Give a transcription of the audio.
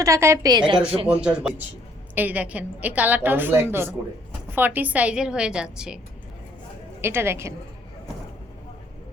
টাকায় পেয়ে যাচ্ছেন। 1150 দিচ্ছি। এই দেখেন, এই কালারটাও সুন্দর, 40 সাইজের হয়ে যাচ্ছে। এটা দেখেন।